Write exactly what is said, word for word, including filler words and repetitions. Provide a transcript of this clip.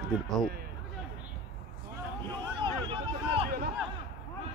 Did out.